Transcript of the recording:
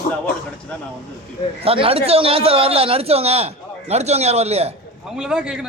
இந்த அவார்டு கிடைச்சதா நான் வந்து ஃபீல். சார், நடிச்சவங்க ஏன் சார் வரல? நடிச்சவங்க யாரும் வரலையே? அவங்கள தான் கேட்கணும்.